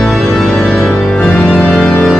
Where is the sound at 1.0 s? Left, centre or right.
Centre.